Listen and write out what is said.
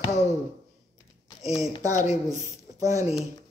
Cole and thought it was funny.